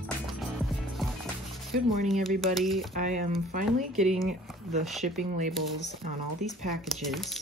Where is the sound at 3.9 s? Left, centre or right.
Centre.